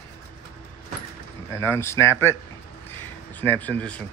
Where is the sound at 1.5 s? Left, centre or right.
Centre.